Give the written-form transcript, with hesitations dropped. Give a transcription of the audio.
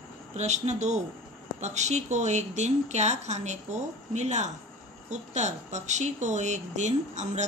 प्रश्न 2, पक्षी को एक दिन क्या खाने को मिला? उत्तर, पक्षी को एक दिन अमृत।